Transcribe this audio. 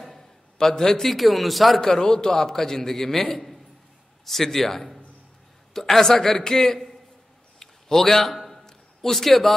पद्धति के अनुसार करो तो आपका जिंदगी में सिद्धि आए। तो ऐसा करके हो गया। उसके बाद।